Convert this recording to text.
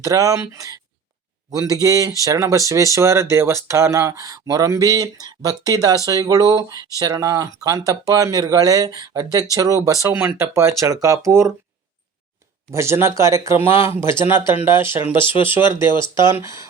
ಸಿದ್ದರಾಮ್ ಗುಂದಗಿ, ಶರಣಬಸವೇಶ್ವರ ದೇವಸ್ಥಾನ ಮೊರಂಬಿ. ಭಕ್ತಿ ದಾಸೋಹಿಗಳು ಶರಣ ಕಾಂತಪ್ಪ ಮಿರ್ಗಾಳೆ, ಅಧ್ಯಕ್ಷರು ಬಸವ ಮಂಟಪ ಚಳಕಾಪುರ್. ಭಜನಾ ಕಾರ್ಯಕ್ರಮ, ಭಜನಾ ತಂಡ ಶರಣಬಸವೇಶ್ವರ ದೇವಸ್ಥಾನ.